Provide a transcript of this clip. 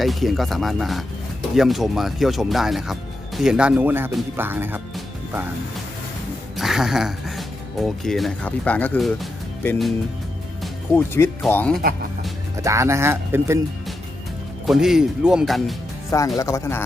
กล้เคียงก็สามารถมาเยี่ยมชมมาเที่ยวชมได้นะครับ ที่เห็นด้านนู้นนะครับเป็นพี่ปรางนะครับพี่ปราง โอเคนะครับ พี่ปรางก็คือเป็น คู่ชีวิตของ อาจารย์นะฮะเป็น คนที่ร่วมกันสร้างและก็พัฒนา